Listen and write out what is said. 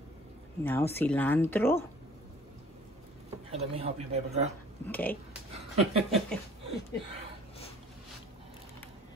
Now cilantro. Here, let me help you, baby girl. Okay.